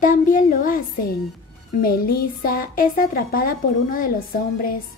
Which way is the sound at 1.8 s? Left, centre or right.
Left.